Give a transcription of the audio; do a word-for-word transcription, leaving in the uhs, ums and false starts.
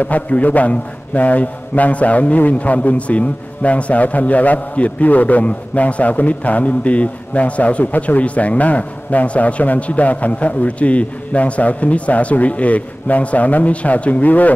พัฒน์ยุยวันนายนางสาวนิรินทร์บุญศิลป์นางสาวธัญรัตน์เกียรติพิโรดมนางสาวกนิษฐานินดีนางสาวสุพัชรีแสงนาคนางสาวชนันชิดาขันธรุจีนางสาวธนิสาสุริเอกนางสาวนันนิชาจึงวิโรจน์